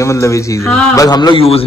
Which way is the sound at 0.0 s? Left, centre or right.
Centre.